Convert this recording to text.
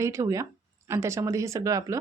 ठेवूया आणि त्याच्यामध्ये हे सगळं आपलं.